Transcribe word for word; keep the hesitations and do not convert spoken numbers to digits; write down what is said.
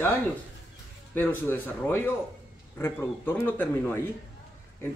Años, pero su desarrollo reproductor no terminó ahí.